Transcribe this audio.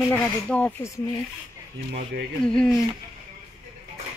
लगा देता हूँ ऑफिस में। ये मग है क्या? हम्म।